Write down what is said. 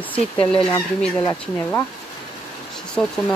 Sitele le-am primit de la cineva și soțul meu.